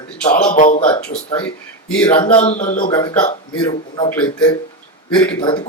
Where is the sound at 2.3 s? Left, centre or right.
Left.